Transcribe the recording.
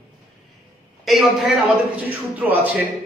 এই অধ্যায়ের আমাদের কিছু সূত্র আছে।